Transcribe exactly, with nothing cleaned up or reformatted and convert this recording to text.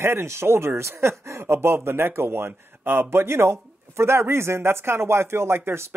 Head and shoulders above the NECA one. Uh, but, you know, for that reason, that's kind of why I feel like their